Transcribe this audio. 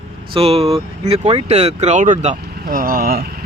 So இங்கே quite crowded தான்.